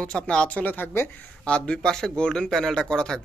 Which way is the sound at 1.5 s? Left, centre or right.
Centre.